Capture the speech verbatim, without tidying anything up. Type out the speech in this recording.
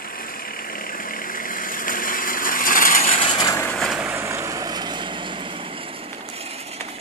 (no speech)